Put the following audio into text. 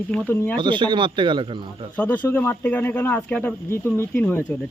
রীতিমতো নিয়ে আসি। সদস্যকে মারতে গেল কেন হঠাৎ? সদস্যকে মারতে গেলে কেন? আজকে একটা যেহেতু মিটিং হয়েছে ওদের।